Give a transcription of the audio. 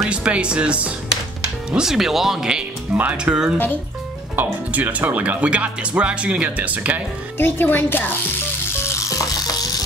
3 spaces. This is gonna be a long game. My turn. Ready? Oh, dude, I totally got it. We got this. We're actually gonna get this, okay? 3, 2, 1, go.